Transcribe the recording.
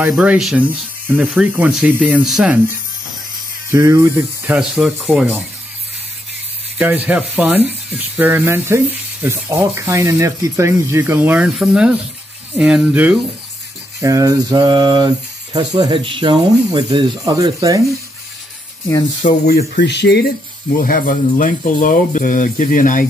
Vibrations and the frequency being sent through the Tesla coil. You guys have fun experimenting. There's all kind of nifty things you can learn from this and do, as Tesla had shown with his other things. And so we appreciate it. We'll have a link below to give you an idea.